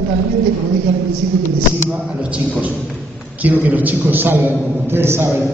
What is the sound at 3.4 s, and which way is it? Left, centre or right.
A man's voice, right.